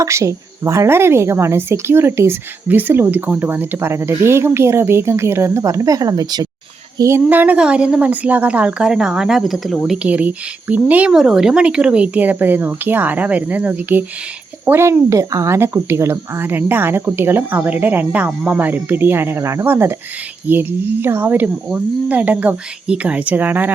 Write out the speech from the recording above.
പക്ഷേ വളരെ വേഗമാണ് സെക്യൂരിറ്റീസ് വിസിലൂതിക്കൊണ്ട് വന്നിട്ട് പറയുന്നത്, വേഗം കയറുക, വേഗം കയറുക എന്ന് പറഞ്ഞ് ബഹളം വെച്ചു. എന്താണ് കാര്യം എന്ന് മനസ്സിലാകാതെ ആൾക്കാർ നാനാവിധത്തിൽ ഓടിക്കേറി. പിന്നെയും ഒരു മണിക്കൂർ വെയിറ്റ് ചെയ്തപ്പോഴേ നോക്കി ആരാ വരുന്നത് നോക്കിക്കേ, രണ്ട് ആനക്കുട്ടികളും, ആ രണ്ട് ആനക്കുട്ടികളും അവരുടെ രണ്ട് അമ്മമാരും പിടിയാനകളാണ് വന്നത്. എല്ലാവരും ഒന്നടങ്കം ഈ കാഴ്ച കാണാനാണ്.